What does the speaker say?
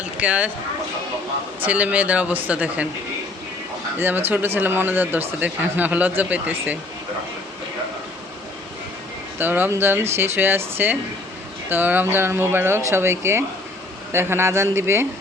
ছেলে মেয়েদের অবস্থা দেখেন, এই যে আমার ছোট ছেলে মনোজাত ধরছে, দেখেন আবার লজ্জা পাইতেছে। তো রমজান শেষ হয়ে আসছে, তো রমজান মুবারক সবাইকে। তো এখন আজান দিবে।